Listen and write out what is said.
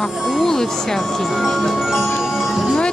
Акулы всякие. Но